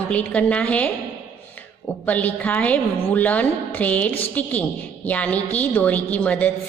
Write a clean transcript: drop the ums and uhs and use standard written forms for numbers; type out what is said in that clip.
Complete करना है। ऊपर लिखा है woollen thread sticking, यानी कि डोरी की मदद।